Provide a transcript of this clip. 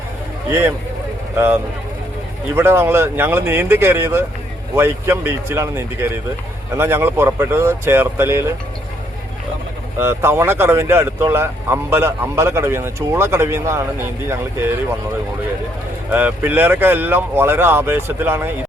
ഇവിടെ ഞങ്ങൾ നീന്തി കയറിയത് വൈക്കം ബീച്ചിലാണ് നീന്തി കയറിയത്. എന്നാൽ ഞങ്ങൾ പുറപ്പെട്ടത് ചേർത്തലയിൽ തവണക്കടവിന്റെ അടുത്തുള്ള അമ്പലക്കടവിൽ നിന്ന്, ചൂളക്കടവിൽ നിന്നാണ് നീന്തി ഞങ്ങൾ കയറി വന്നത്. ഇങ്ങോട്ട് കയറി പിള്ളേരൊക്കെ എല്ലാം വളരെ ആവേശത്തിലാണ്.